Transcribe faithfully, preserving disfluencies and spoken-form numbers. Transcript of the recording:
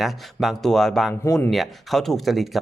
นะบางตัวบางหุ้นเนี่ยเขาถูกจริตกับ